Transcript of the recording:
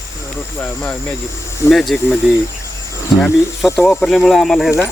Route magic. मॅजिकमध्ये आम्ही स्वतः वापरल्यामुळे आम्हाला ह्याचा.